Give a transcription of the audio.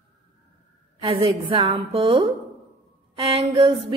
As example, angles